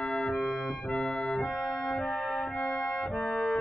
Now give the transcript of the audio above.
(no speech)